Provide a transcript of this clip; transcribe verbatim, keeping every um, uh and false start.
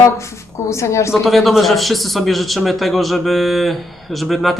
Rok w kół seniorskiej No to wiadomo, że wszyscy sobie życzymy tego, żeby, żeby na